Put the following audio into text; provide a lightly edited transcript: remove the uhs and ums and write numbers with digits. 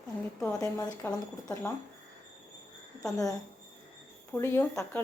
பாருங்க, இப்போ அதே மாதிரி கலந்து கொடுத்துடலாம். இப்போ அந்த புளியும் தக்காளி.